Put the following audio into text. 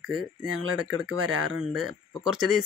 ഞങ്ങൾ ഇടയ്ക്കിടയ്ക്ക് വരാറുണ്ട്. ഇപ്പോൾ കുറച്ച് ദിവസം.